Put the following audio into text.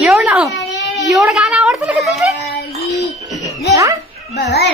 एवढं एवढं गाणं आवडतं का तुला? हा?